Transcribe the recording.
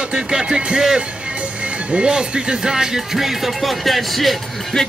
Something's got to give. Wall Street design your dreams, so fuck that shit. Big.